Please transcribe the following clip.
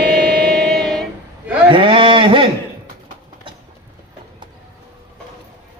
Jai Hind.